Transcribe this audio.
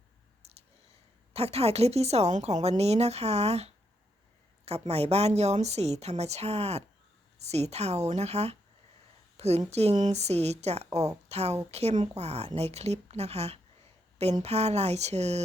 ทักทายคลิปที่2ของวันนี้นะคะ กับไหมบ้านย้อมสีธรรมชาติ สีเทานะคะ ผืนจริงสีจะออกเทาเข้มกว่าในคลิปนะคะ เป็นผ้าลายเชอ